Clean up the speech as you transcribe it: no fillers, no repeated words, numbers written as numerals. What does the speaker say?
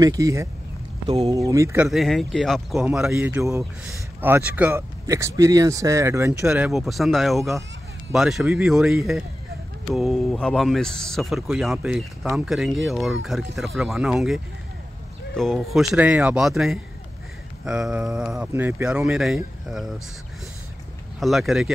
में की है। तो उम्मीद करते हैं कि आपको हमारा ये जो आज का एक्सपीरियंस है, एडवेंचर है, वो पसंद आया होगा। बारिश अभी भी हो रही है, तो अब हम इस सफ़र को यहाँ पे इख्तिताम करेंगे और घर की तरफ रवाना होंगे। तो खुश रहें, आबाद रहें, अपने प्यारों में रहें। अल्लाह करे कि।